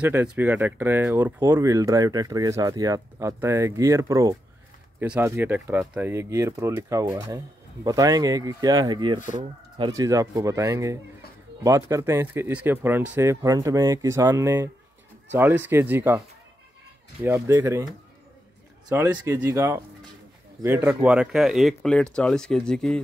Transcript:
HP का tractor है और 4 wheel drive tractor के साथ ही आता है। गियर प्रो के साथ ये ट्रैक्टर आता है। ये गियर प्रो लिखा हुआ है, बताएंगे कि क्या है गियर प्रो, हर चीज़ आपको बताएंगे। बात करते हैं इसके फ्रंट से। फ्रंट में किसान ने 40 kg का, ये आप देख रहे हैं, 40 kg का वेट रखवा रखा है। एक प्लेट 40 kg की।